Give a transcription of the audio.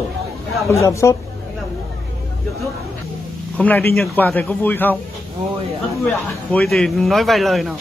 Không giảm sốt. Hôm nay đi nhận quà thì có vui không? Vui ạ. Rất vui ạ. Vui thì nói vài lời nào.